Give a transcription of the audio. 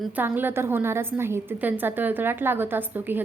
चांगलं तर होणारच नाही. त्यांचा तळतळाट लागत असतो की हे.